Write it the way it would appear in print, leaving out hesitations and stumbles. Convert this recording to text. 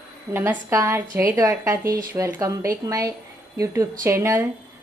નમસ્કાર, જય Dwarkadhish. Welcome back my YouTube channel.